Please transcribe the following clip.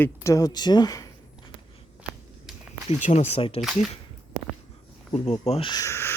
দিকটা হচ্ছে পিছনের সাইড আর কি, পূর্ব পাশ।